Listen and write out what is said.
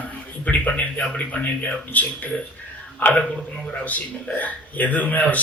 இப்படி பண்ணியிருக்கேன், அப்படி பண்ணியிருக்கேன் அப்படின்னு சொல்லிட்டு அதை கொடுக்கணுங்கிற அவசியம் இல்லை, எதுவுமே அவசியம்.